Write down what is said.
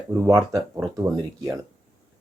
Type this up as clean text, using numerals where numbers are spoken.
ഒരു വാർത്ത പുറത്തു വന്നിരിക്കുകയാണ്.